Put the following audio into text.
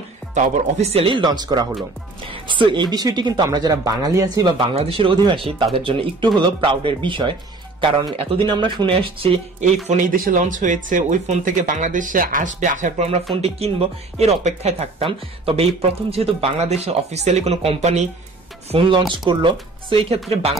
তাও আবার officially launch করা হলো। সো এই বিষয়টি কিন্তু আমরা যারা বাঙালি আছি বা বাংলাদেশের অধিবাসী তাদের জন্য একটু হলেও প্রাউডের বিষয়, কারণ এতদিন আমরা শুনে আসছি এই ফোন এই দেশে লঞ্চ হয়েছে, ওই ফোন থেকে বাংলাদেশে আসবে, আসার পর আমরা ফোনটি কিনবো, এর অপেক্ষায় থাকতাম। তবে এই প্রথম যেহেতু বাংলাদেশে অফিসিয়ালি কোনো company phone launch করলো, সো এই ক্ষেত্রে।